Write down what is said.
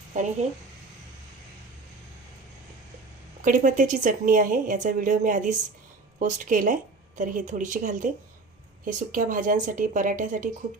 आणि हे कढीपत्त्याची चटणी आहे, याचा व्हिडिओ मी आधीच पोस्ट केला आहे, तर हे थोडीशी घालते. हे सुक्या भाज्यांसाठी, पराठ्यासाठी खूप.